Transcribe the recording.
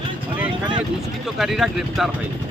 মানে এখানে দুষ্কৃতকারীরা গ্রেপ্তার হয়।